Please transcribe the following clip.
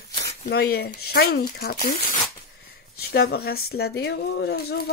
Neue Shiny-Karten. Ich glaube Resladero oder so.